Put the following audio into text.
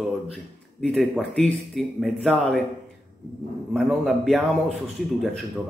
Oggi, di trequartisti, mezzale, ma non abbiamo sostituti a centrocampo.